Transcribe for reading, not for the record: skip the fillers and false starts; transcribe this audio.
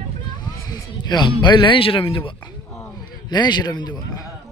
ཡ་བའི་ལན་ཞེ་དྲག་མི་འདུག་པ། ལན་ཞེ་དྲག་མི་འདུག་པ།